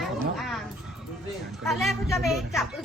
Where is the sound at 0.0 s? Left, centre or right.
Centre.